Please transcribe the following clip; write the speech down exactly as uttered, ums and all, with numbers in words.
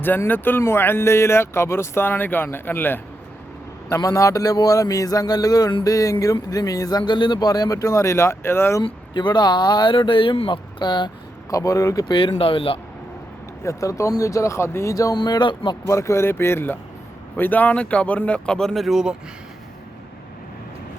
ജന്നത്തുൽ മുഅല്ലയിലെ ഖബർസ്ഥാനാണ് ഈ കാണുന്നത്, കണ്ടില്ലേ? നമ്മുടെ നാട്ടിലെ പോലെ മീസാൻ കല്ലുകൾ ഉണ്ട് എങ്കിലും ഇതിന് മീസാൻ കല്ല് എന്ന് പറയാൻ പറ്റുമെന്ന് അറിയില്ല. ഏതായാലും ഇവിടെ ആരുടെയും മക്ക ഖബറുകൾക്ക് പേരുണ്ടാവില്ല. എത്രത്തോളം ചോദിച്ചാൽ ഖദീജ ഉമ്മയുടെ മക്ബറക്ക് വരെ പേരില്ല. അപ്പോൾ ഇതാണ് ഖബറിന്റെ ഖബറിന്റെ രൂപം.